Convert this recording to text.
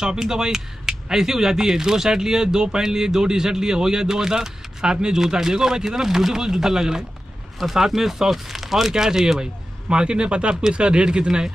Shopping तो भाई ऐसी हो जाती है, 2 शर्ट लिए, 2 पैंट लिए, 2 टी शर्ट लिए, हो गया 2000, साथ में जूता। देखो भाई कितना ब्यूटीफुल जूता लग रहा है, और साथ में सॉक्स। और क्या चाहिए भाई, मार्केट में पता है आपको इसका रेट कितना है।